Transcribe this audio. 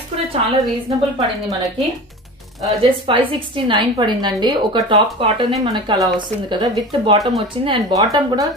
కూడా చాలా రీజనబుల్ పడింది మనకి. జస్ట్ 569 పడిందండి. ఒక టాప్ కాటనే మనకి అలా వస్తుంది కదా, విత్ బాటమ్ వచ్చింది. అండ్ బాటమ్ కూడా.